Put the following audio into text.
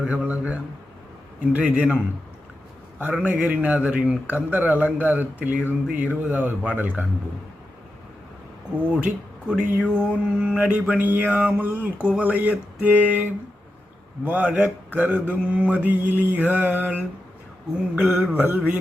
வளர்க. இன்றைய தினம் அருணகிரிநாதரின் கந்தர் அலங்காரத்தில் இருந்து 20வது பாடல் காண்போம். கோழிக்குடியோன் அடிபணியாமல் குவலயத்தே வாழக் கருதும் மதியிலிகாள் உங்கள் வல்வி.